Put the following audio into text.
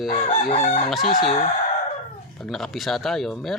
Yung mga sisiw, pag nakapisa tayo, meron.